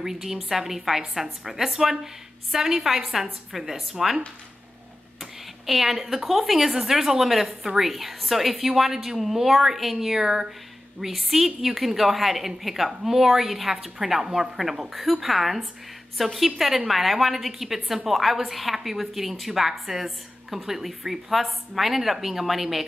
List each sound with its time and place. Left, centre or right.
0.0 s a woman's voice: centre
5.2 s a woman's voice: centre
7.6 s a woman's voice: centre
7.9 s a woman's voice: centre
11.0 s a woman's voice: centre